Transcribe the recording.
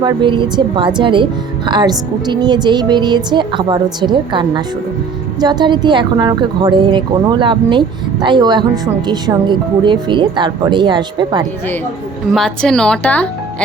আবার বেরিয়েছে বাজারে, আর স্কুটি নিয়ে যেই বেরিয়েছে আবারও ছেলের কান্না শুরু। যথারীতি এখন আর ওকে ঘরে এনে কোনো লাভ নেই, তাই ও এখন শুনকির সঙ্গে ঘুরে ফিরে তারপরেই আসবে বাড়ি। যে বাজছে 9টা।